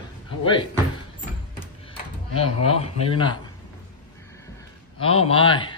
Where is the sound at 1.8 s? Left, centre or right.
Centre.